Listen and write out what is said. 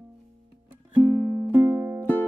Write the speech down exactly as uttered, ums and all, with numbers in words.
(no speech)